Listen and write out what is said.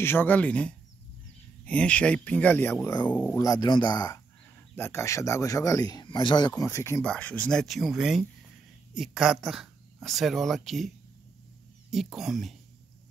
Joga ali, né? Enche aí, pinga ali. O ladrão da caixa d'água joga ali. Mas olha como fica embaixo. Os netinhos vêm e cata a cerola aqui e come.